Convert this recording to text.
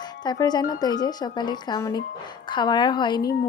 তারপরে জানো তো এই যে সকালে মানে খাবার আর হয়নি।